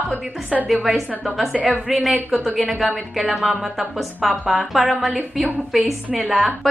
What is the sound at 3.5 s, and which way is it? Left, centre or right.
Speech, centre.